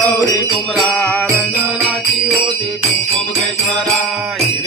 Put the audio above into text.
गौरी कुमरा, रंजनाची ओटी कुंकुमकेश्वरा.